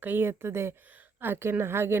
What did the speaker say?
ಕೈ ಎತ್ತದೆ ಆಕೆಯನ್ನು ಹಾಗೆ.